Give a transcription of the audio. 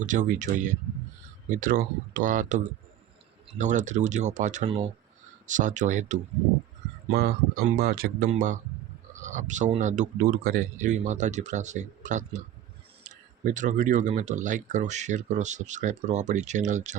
ઉજવવી જોઈએ. મિત્રો, તો આ તો નવરાત્રિ ઉજવવા પાછળનો સાચો હેતુ. માં અંબા જગદંબા આપ સૌના દુઃખ દૂર કરે એવી માતાજી પાસે પ્રાર્થના. મિત્રો, વિડીયો ગમે તો લાઈક કરો, શેર કરો, સબસ્ક્રાઈબ કરો આપણી ચેનલ.